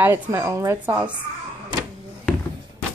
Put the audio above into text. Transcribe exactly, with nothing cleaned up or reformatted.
Add it to my own red sauce.